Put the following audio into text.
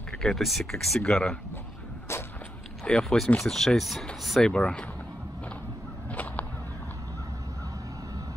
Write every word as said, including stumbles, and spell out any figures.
Какая-то как сигара. эф восемьдесят шесть Sabre.